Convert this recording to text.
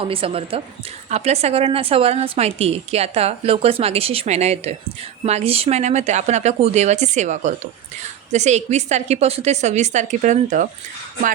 स्वामी समर्थ. आपल्या सगळ्यांनाच माहिती आहे की आता लवकरच मार्गशीर्ष महिना येतो आहे. मार्गशीर्ष महिन्यामध्ये आपण आपल्या कुलदेवाची सेवा करतो. जसे 21 तारखेपासून ते 26 तारखेपर्यंत.